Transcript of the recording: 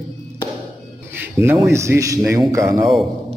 Não existe nenhum canal.